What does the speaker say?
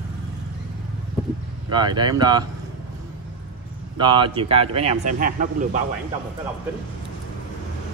Rồi đây em đo chiều cao cho cả nhà mình xem ha. Nó cũng được bảo quản trong một cái lồng kính.